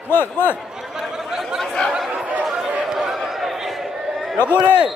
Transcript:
Come on, come on. Rabure!